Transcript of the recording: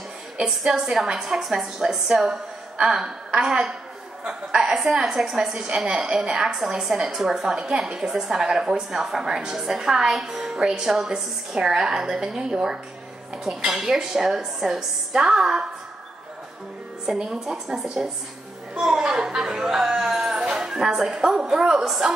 It still stayed on my text message list. So I sent out a text message and accidentally sent it to her phone again, because this time I got a voicemail from her, and she said, "Hi, Rachel, this is Kara. I live in New York. I can't come to your show, so stop sending me text messages." And I was like, oh, gross. Oh.